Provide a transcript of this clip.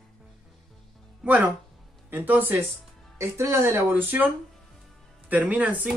Bueno, entonces, Estrellas de la Evolución termina en